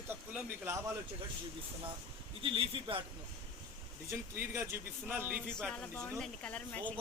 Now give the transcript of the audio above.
తక్కువలో మీకు లాభాలు వచ్చేటట్టు చూపిస్తున్నా. ఇది leafy pattern design clear గా చూపిస్తున్నా. Leafy pattern design. బాగుందండి colour matching.